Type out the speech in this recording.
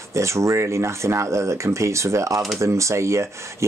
There's really nothing out there that competes with it other than, say, your